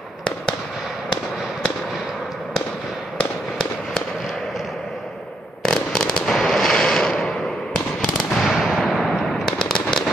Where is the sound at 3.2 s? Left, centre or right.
Centre.